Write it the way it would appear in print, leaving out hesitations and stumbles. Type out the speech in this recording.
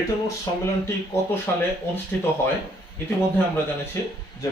Bretton Woods সম্মেলনটি কত সালে অনুষ্ঠিত হয়? ইতিমধ্যে আমরা জানেছি যে